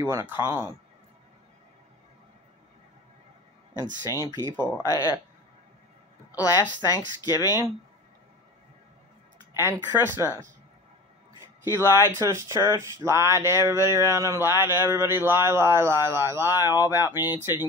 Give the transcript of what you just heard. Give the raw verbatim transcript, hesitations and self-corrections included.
You want to call them. Insane people. I, uh, last Thanksgiving and Christmas, he lied to his church, lied to everybody around him, lied to everybody, lie, lie, lie, lie, lie, all about me taking